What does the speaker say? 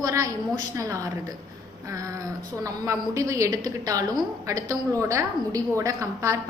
ஓவராக இமோஷ்னல் ஆறுது. ஸோ நம்ம முடிவு எடுத்துக்கிட்டாலும் அடுத்தவங்களோட முடிவோட கம்பேர்.